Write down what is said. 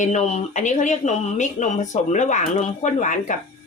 นม อันนี้เขาเรียกนม mix นมผสมระหว่างนมข้นหวานกับ